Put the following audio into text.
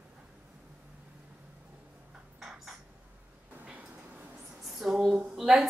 So let's